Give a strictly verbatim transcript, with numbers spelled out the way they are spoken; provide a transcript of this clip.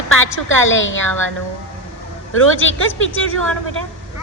પાછું કાલે અહીંયા આવવાનું. રોજ એક જ પિક્ચર જોવાનું બેટા.